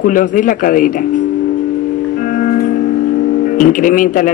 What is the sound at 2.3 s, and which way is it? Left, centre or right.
Music, left.